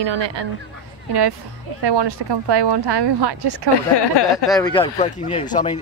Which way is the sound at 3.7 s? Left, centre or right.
Left.